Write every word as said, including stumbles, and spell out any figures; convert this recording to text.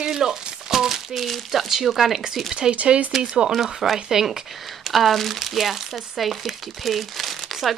Two lots of the Duchy Organic sweet potatoes. These were on offer, I think. Um, yeah, says say fifty p. So I